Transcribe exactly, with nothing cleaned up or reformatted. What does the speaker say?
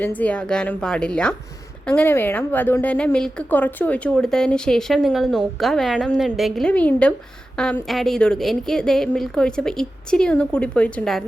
ആകാനും പാടില്ല, അങ്ങനെ വേണം. അപ്പോൾ അതുകൊണ്ട് തന്നെ മിൽക്ക് കുറച്ച് ഒഴിച്ച് കൊടുത്തതിന് ശേഷം നിങ്ങൾ നോക്കുക, വേണമെന്നുണ്ടെങ്കിൽ വീണ്ടും ആഡ് ചെയ്ത് കൊടുക്കുക. എനിക്ക് ഇതേ മിൽക്ക് ഒഴിച്ചപ്പോൾ ഇച്ചിരി ഒന്ന് കൂടി പോയിട്ടുണ്ടായിരുന്നു.